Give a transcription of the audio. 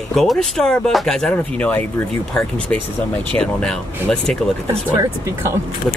Going to Starbucks. Guys, I don't know if you know, I review parking spaces on my channel now. And let's take a look at this one. That's where it's become. Look.